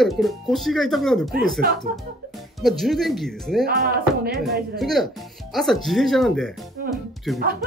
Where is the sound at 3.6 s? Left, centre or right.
Right.